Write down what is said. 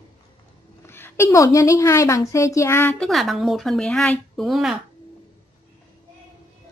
X1 nhân x2 bằng C chia A, tức là bằng 1/12, đúng không nào?